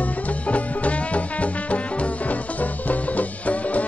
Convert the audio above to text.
(no speech)